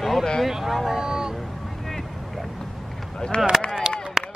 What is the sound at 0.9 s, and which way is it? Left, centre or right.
Vehicle, right.